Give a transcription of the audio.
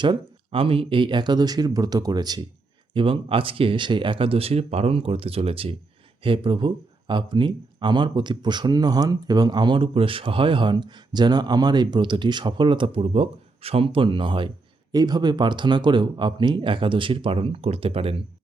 আমি এই একাদশীর ব্রত করেছি এবং আজকে সেই একাদশীর পালন করতে চলেছি। হে প্রভু, আপনি আমার প্রতি প্রসন্ন হন এবং আমার উপরে সহায় হন, যেন আমার এই ব্রতটি সফলতাপূর্বক সম্পন্ন হয়। এইভাবে প্রার্থনা করেও আপনি একাদশীর পালন করতে পারেন।